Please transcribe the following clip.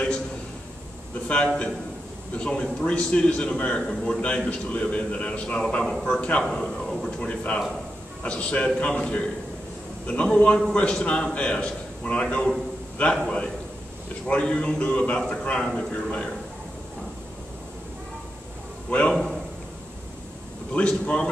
The fact that there's only 3 cities in America more dangerous to live in than Anniston, Alabama, per capita over 20,000. That's a sad commentary. The number one question I'm asked when I go that way is, what are you going to do about the crime if you're mayor? Well, the police department